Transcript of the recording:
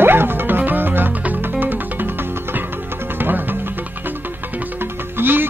Fún bàbá rẹ̀.